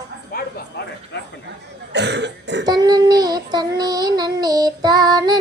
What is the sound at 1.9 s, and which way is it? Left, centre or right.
Cough, right.